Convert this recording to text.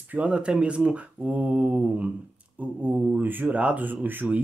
Espiona até mesmo o jurados, o juiz.